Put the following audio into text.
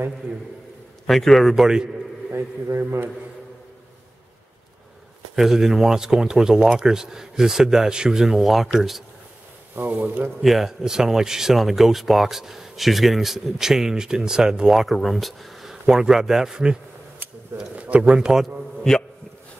Thank you. Thank you, everybody. Thank you very much. I guess I didn't want us going towards the lockers because it said that she was in the lockers. Oh, was it? Yeah, it sounded like she said on the ghost box she was getting changed inside the locker rooms. Want to grab that for me? The REM pod? Yep.